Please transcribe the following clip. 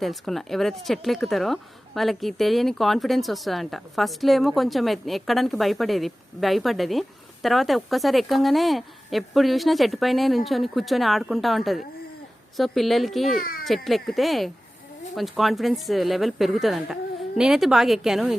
తెలుసుకున్నా. ఎవరైతే చెట్లు ఎక్కుతారో వాళ్ళకి తెలియని కాన్ఫిడెన్స్ వస్తుందంట. ఫస్ట్లో ఏమో కొంచెం ఎక్కడానికి భయపడ్డది. తర్వాత ఒక్కసారి ఎక్కంగానే ఎప్పుడు చూసినా చెట్టు పైనే నుంచొని కూర్చొని ఆడుకుంటూ ఉంటుంది. సో పిల్లలకి చెట్లు ఎక్కితే కొంచెం కాన్ఫిడెన్స్ లెవెల్ పెరుగుతుందంట. నేనైతే బాగా ఎక్కాను.